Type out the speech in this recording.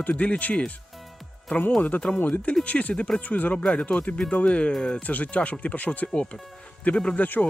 То йди лічись. Травмований, де травмований. Іди лічись, іди працюй, заробляй. Для того тобі дали це життя, щоб ти пройшов цей опыт. Ти вибрав для чого?